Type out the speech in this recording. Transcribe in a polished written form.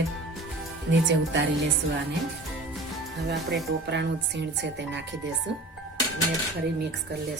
નીચે ઉતારી લેશું આને. હવે આપણે ટોપરાનું જ સીણ છે તે નાખી દેશું અને ફરી મિક્સ કરી લેશું.